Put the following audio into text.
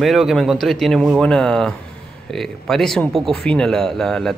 Primero que me encontré tiene muy buena, parece un poco fina la